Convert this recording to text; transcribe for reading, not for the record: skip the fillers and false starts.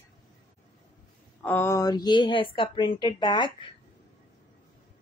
और ये है इसका प्रिंटेड बैक।